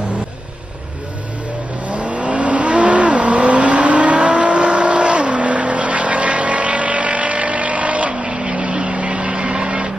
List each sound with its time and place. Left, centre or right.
1.9 s vehicle: right
8.1 s vehicle: right